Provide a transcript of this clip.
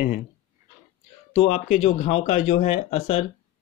हैं, तो आपके जो घाव का जो है असर।